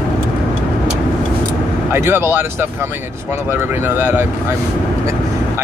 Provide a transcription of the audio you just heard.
I do have a lot of stuff coming. I just want to let everybody know that.